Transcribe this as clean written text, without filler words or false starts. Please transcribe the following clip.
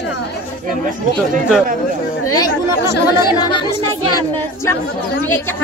Bitta Bunaqa holatlarni bilmaganmiz.